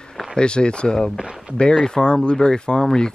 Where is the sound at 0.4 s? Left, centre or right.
Left.